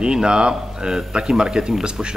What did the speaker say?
Na taki marketing bezpośredni.